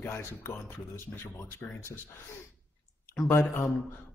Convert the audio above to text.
Guys who've gone through those miserable experiences. But